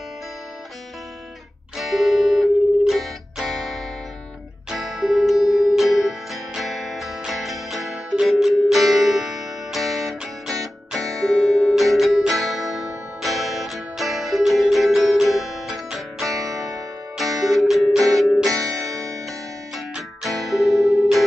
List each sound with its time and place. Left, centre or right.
1.8 s music: centre
18.6 s music: right
20.2 s music: centre